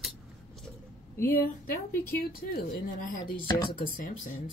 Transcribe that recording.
Yeah, that would be cute too. And then I have these Jessica Simpsons.